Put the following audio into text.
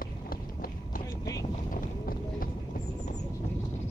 Go, Pete.